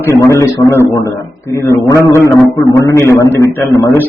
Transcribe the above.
முதலில் சொன்னது போன்றுதான் பெரியதொரு உணர்வுகள் நமக்குள் முன்னணியில் வந்துவிட்டால் இந்த மகிழ்ச்சி.